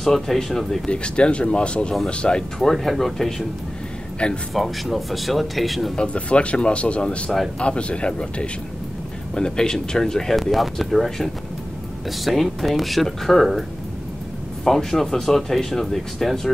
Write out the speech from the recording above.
Facilitation of the extensor muscles on the side toward head rotation and functional facilitation of the flexor muscles on the side opposite head rotation. When the patient turns their head the opposite direction, the same thing should occur. Functional facilitation of the extensor.